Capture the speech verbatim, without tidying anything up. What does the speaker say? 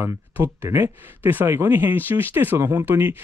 取ってね。で、最後に編集して、その本当に。